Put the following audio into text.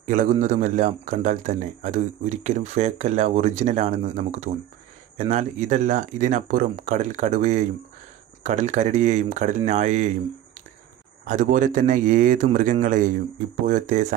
ഇളകുന്നതുമെല്ലാം കണ്ടാൽ തന്നെ അത് ഒരിക്കലും ഫേക്കല്ല, ഒറിജിനലാണെന്ന് നമുക്ക് തോന്നും. എന്നാൽ ഇതല്ല, ഇതിനപ്പുറം കടൽ കടുവയെയും കടൽ കരടിയെയും കടൽ നായയെയും അതുപോലെ തന്നെ ഏത് മൃഗങ്ങളെയും ഇപ്പോഴത്തെ.